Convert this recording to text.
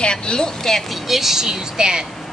Have looked at the issues that